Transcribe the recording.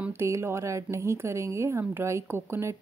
हम तेल और ऐड नहीं करेंगे, हम ड्राई कोकोनट।